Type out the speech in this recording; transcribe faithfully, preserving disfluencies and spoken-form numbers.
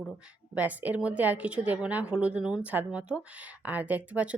ব্যাস, এর মধ্যে আর কিছু দেবো না, হলুদ নুন স্বাদ মতো। আর দেখতে পাচ্ছ।